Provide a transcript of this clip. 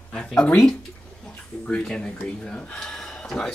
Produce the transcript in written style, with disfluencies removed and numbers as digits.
I think Agreed? Yes. We can agree that. Nice.